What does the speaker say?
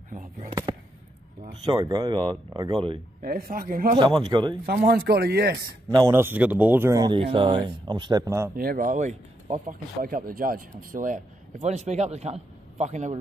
Oh, bro. Sorry, bro, I got to. Yeah, fucking hell. Someone's got to. Someone's got to, yes. No one else has got the balls around here, so I'm stepping up. Yeah, bro, I fucking spoke up to the judge. I'm still out. If I didn't speak up to the cunt, fucking they would.